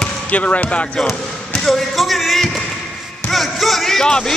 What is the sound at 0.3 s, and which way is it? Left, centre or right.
Speech, left.